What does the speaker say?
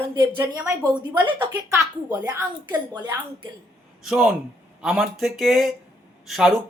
দেবযানী আমায় বৌদি বলে, তোকে কাকু বলে, আঙ্কেল বলে, আঙ্কেল। শোন, আমার থেকে শাহরুখ।